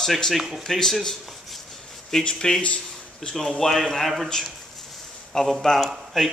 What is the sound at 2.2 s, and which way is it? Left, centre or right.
Speech, centre.